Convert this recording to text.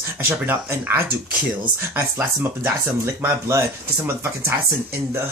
I sharpen up and I do kills. I slice them up and dice them, lick my blood. Just a motherfucking Tyson in the